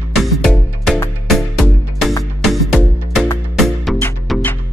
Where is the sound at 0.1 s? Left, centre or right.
Centre.